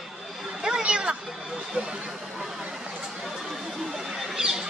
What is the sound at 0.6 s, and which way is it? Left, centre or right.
Children playing, centre.